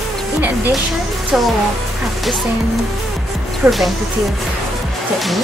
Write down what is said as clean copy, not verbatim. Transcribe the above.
In addition to practicing preventative techniques,